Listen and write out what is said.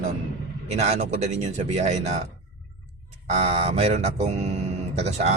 Inaano ko na rin yun sa biyahe na mayroon akong taga sa